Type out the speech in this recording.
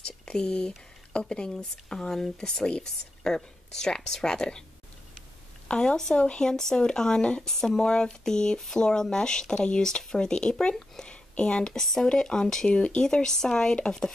The openings on the sleeves, or straps rather. I also hand sewed on some more of the floral mesh that I used for the apron and sewed it onto either side of the